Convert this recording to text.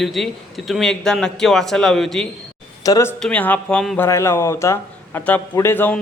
होती, ती तुम्ही एकदा नक्की वाचायला हवी होती, तरच तुम्ही हा फॉर्म भरायला हवा होता. आता पुढे जाऊन.